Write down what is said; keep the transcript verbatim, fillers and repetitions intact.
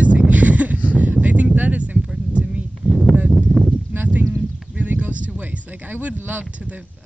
I think that is important to me, that nothing really goes to waste. Like, I would love to live.